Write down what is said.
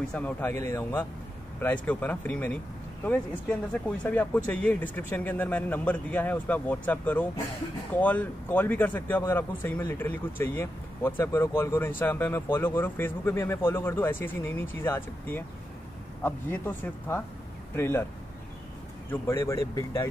सा मैं उठा के ले जाऊँगा प्राइस के ऊपर ना, फ्री में नहीं। तो गाइस इसके अंदर से कोई सा भी आपको चाहिए, डिस्क्रिप्शन के अंदर मैंने नंबर दिया है, उस पर आप व्हाट्सएप करो, कॉल भी कर सकते हो आप अगर आपको सही में लिटरली कुछ चाहिए। व्हाट्सएप करो, कॉल करो, इंस्टाग्राम पे हमें फॉलो करो, फेसबुक पे भी हमें फॉलो कर दो, ऐसी ऐसी नई नई चीज़ें आ सकती हैं। अब ये तो सिर्फ था ट्रेलर, जो बड़े बड़े बिग डैडी।